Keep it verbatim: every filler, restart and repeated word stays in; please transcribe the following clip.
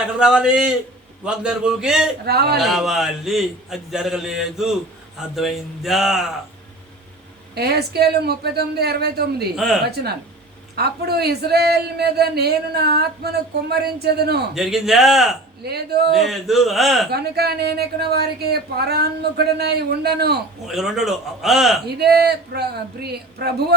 ఎక్కడ రావాలి? వాగ్దాన భూమికి రావాలి. రావాలి. అది జరగలేదు. అర్థమైందా? యెహెజ్కేలు ముప్పై తొమ్మిది ఇరవై తొమ్మిది ఆ. వచనాలు. అప్పుడు ఇశ్రాయేల్ మీద నేను నా ఆత్మను కుమ్మరించెదను. జరిగిందా? లేదు. లేదు. ఆ. కనుక నేను ఇక్కడ వారికి పరాన్ముఖుడనై ఉండను. ఇక్కడ ఉండడు. ఆ. ఇదే ప్ర- ప్రి- ప్రభువు.